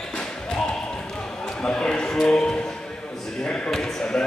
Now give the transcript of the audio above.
Na trojku Zvíhrkovice B.